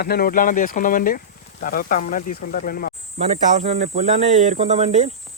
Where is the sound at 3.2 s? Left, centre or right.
Centre.